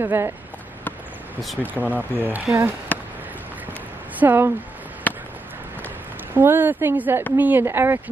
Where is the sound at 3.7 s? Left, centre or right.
Right.